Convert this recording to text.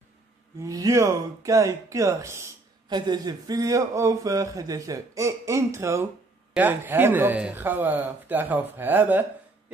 Yo, kijkers. Gaat deze video over, gaat deze intro. Ja, gaan we het daarover hebben.